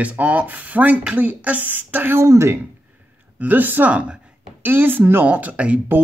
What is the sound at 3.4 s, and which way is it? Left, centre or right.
Speech, right.